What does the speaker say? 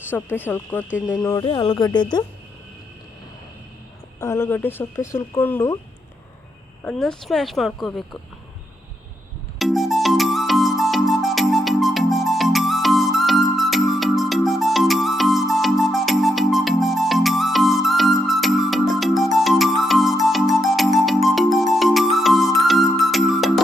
ಸೊಪ್ಪೆ ಸುಲ್ಕೊತಿದ್ದೆ ನೋಡಿರಿ. ಆಲೂಗಡ್ಡೆ ಸೊಪ್ಪೆ ಸುಲ್ಕೊಂಡು ಅದನ್ನ ಸ್ಮ್ಯಾಶ್ ಮಾಡ್ಕೋಬೇಕು.